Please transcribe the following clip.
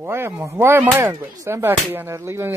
Why am I unglued? Stand back, Leanna. Leland.